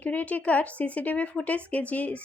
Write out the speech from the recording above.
Security guard CCTV ফুটেজকে।